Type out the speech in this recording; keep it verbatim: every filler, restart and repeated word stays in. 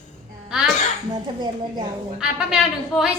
อ่ะ เหมือนทะเบียนรถยายเลย อ่ะป้าแมวหนึ่งโปรให้